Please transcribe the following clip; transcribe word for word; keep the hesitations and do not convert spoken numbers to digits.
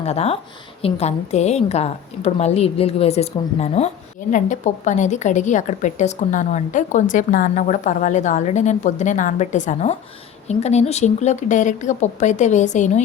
కదా, ఇంకంతే. ఇంకా ఇప్పుడు మళ్ళీ ఇడ్లీలకి వేసేసుకుంటున్నాను. ఏంటంటే పప్పు అనేది కడిగి అక్కడ పెట్టేసుకున్నాను అంటే కొంతసేపు నాన్న కూడా పర్వాలేదు, ఆల్రెడీ నేను పొద్దునే నానబెట్టేశాను. ఇంకా నేను షింకులోకి డైరెక్ట్గా పప్పు అయితే వేసేయను.